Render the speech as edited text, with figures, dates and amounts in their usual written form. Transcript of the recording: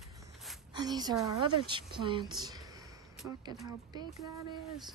And these are our other plants. Look at how big that is.